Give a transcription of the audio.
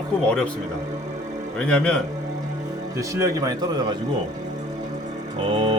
조금 어렵습니다. 왜냐하면 이제 실력이 많이 떨어져 가지고.